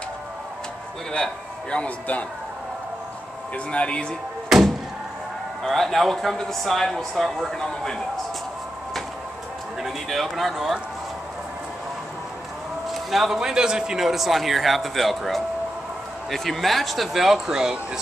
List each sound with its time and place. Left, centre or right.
1.1 s a man's voice: centre
3.5 s speech: left
4.5 s thump: centre
5.6 s a man's voice: centre
7.5 s a man's voice: centre
9.8 s a man's voice: centre
12.9 s a man's voice: centre